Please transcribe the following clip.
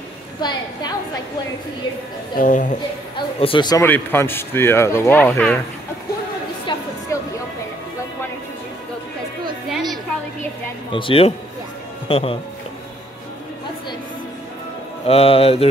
But that was like 1 or 2 years ago. So Looks like somebody punched the wall here. A quarter of the stuff would still be open like 1 or 2 years ago, because then it'd probably be a dead mall. That's you? Yeah. What's this? There's.